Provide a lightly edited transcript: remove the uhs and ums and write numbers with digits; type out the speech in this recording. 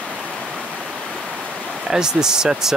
As this sets